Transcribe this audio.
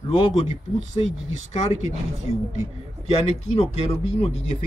Luogo di puzze e di discariche di rifiuti, pianetino cherubino di.